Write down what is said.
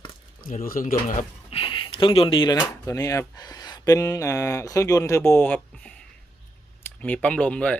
เดี๋ยวดูเครื่องยนต์กันครับ เครื่องยนต์ดีเลยนะตัวนี้ครับ เป็นเครื่องยนต์เทอร์โบครับ มีปั๊มลมด้วย